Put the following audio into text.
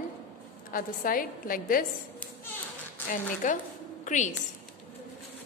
Other side like this and make a crease.